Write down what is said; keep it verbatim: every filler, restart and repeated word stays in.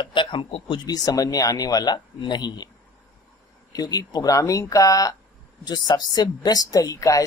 तब तक हमको कुछ भी समझ में आने वाला नहीं है, क्योंकि प्रोग्रामिंग का जो सबसे बेस्ट तरीका है।